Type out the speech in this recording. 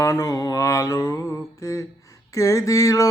আলোকে, কে দিল?